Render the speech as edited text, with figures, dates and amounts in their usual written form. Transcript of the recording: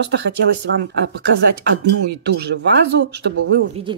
Просто хотелось вам показать одну и ту же вазу, чтобы вы увидели.